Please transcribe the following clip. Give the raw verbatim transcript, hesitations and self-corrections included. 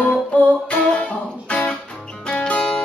Oh, oh, oh, oh.